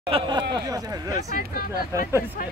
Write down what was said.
你好像很热血。